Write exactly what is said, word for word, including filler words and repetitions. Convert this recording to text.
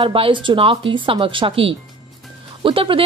बाईस चुनाव की समीक्षा की। उत्तर प्रदेश।